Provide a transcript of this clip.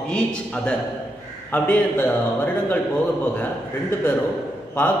Each other. அப்படியே இந்த வருடங்கள் போக போக ரெண்டு பேரும் பார்க்க.